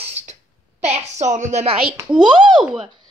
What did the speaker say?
Best song of the night. Whoa!